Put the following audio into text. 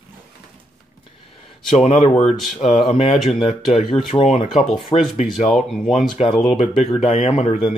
So in other words, imagine that you're throwing a couple Frisbees out and one's got a little bit bigger diameter than